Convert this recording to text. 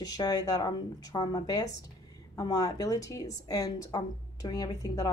To show that I'm trying my best and my abilities, and I'm doing everything that